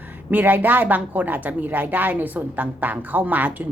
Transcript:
มีรายได้บางคนอาจจะมีรายได้ในส่วนต่างๆ เข้ามาจุน